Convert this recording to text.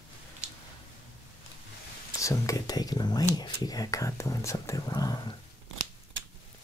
Soon get taken away if you get caught doing something wrong.